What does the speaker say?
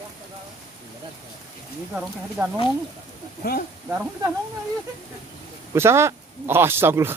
Ini garong teh di ganong. Garong di ganong ieu. Kusaha? Oh, astagfirullah.